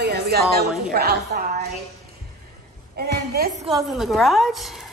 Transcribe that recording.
Yeah, we got that one for outside. And then this goes in the garage.